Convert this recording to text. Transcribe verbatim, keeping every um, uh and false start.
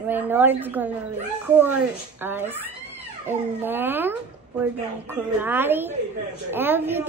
Reynard's gonna record us, and now we're doing karate every